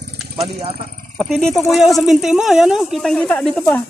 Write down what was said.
Bali yata. Pati dito kuya, oh, sa binti mo, ayan oh, kitang-kita dito pa.